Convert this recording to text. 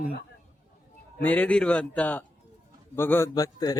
ನೆರೆದಿರುವಂತ ಭಗವದ್ ಭಕ್ತರು.